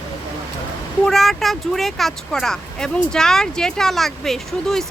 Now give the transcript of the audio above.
পুরাটা জুড়ে কাজ করা এবং যার যেটা লাগবে শুধু।